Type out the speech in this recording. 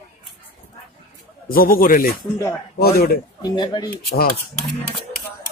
Job করে লে। ও দৌড়ে। হ্যাঁ।